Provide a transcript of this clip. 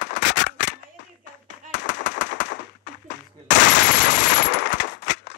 తీసుకెళ్ళి.